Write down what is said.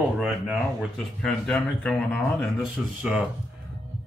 Right now with this pandemic going on, and this is